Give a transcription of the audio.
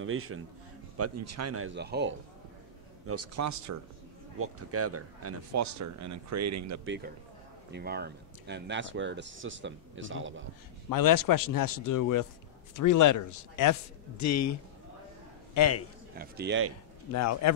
Innovation, but in China as a whole, those clusters work together and foster and creating the bigger environment. And that's where the system is all about. My last question has to do with three letters, FDA. FDA. Now,